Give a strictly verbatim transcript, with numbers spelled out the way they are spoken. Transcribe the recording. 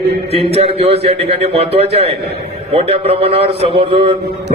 तीन चार दिवस या ठिकाणी महत्वाचे आहे. मोठ्या प्रमाणावर समोर.